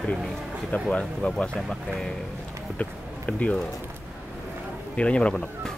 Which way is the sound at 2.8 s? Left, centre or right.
Left.